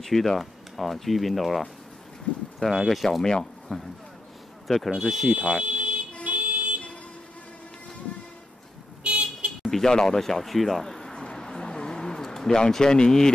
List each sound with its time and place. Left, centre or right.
0.0 s speech: centre
2.3 s boat: left
2.7 s speech: centre
3.1 s speech: centre
3.6 s a man's voice: centre
5.3 s speech: right
5.7 s a sound: right
6.2 s vehicle: right
9.0 s vehicle: right
9.7 s speech: centre
11.1 s a sound: left
12.8 s speech: left